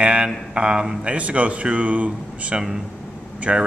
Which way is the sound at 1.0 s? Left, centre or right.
Right.